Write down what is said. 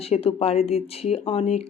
সেতু পাড়ি দিচ্ছি অনেক।